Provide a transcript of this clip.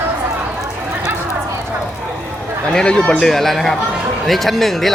ตอนนี้เราอยู่บนเรือแล้วนะครับ อันนี้ชั้นหนึ่งที่